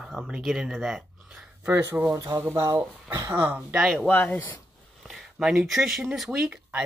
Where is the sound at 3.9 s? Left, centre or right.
Left.